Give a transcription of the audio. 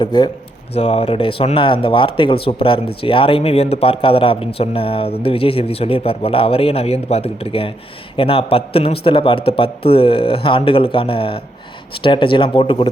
இருக்குது. ஸோ அவருடைய சொன்ன அந்த வார்த்தைகள் சூப்பராக இருந்துச்சு. யாரையுமே வியந்து பார்க்காதடா அப்படின்னு சொன்ன அது வந்து விஜய் சேதுபதி சொல்லியிருப்பார் போல். அவரையே நான் வியந்து பார்த்துக்கிட்டு இருக்கேன். ஏன்னா 10 நிமிஷத்தில் அடுத்த 10 ஆண்டுகளுக்கான ஸ்ட்ராட்டஜிலாம் போட்டு.